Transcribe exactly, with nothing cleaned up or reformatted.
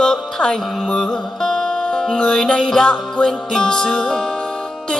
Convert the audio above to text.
Thành mưa, người này đã quên tình xưa.